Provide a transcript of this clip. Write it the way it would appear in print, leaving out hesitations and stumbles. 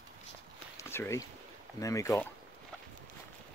Three, and then we got.